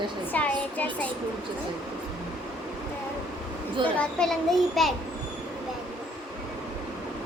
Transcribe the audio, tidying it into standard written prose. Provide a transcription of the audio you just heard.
शाळेच्या साहित्य. स्कूलचे साहित्य. तर सर्वात पहिल्यांदा ही बॅग.